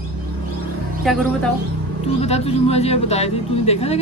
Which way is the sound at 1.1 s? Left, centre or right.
Centre.